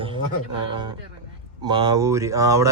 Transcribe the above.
മാവൂര്. അവിടെ.